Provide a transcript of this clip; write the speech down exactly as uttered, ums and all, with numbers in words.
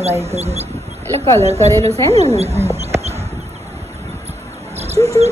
એટલે કલર કરેલો છે ને એનો.